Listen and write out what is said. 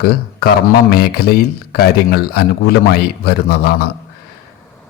കർമ്മ മേഖലയിൽ കാര്യങ്ങൾ അനുകൂലമായി വരുന്നതാണ്.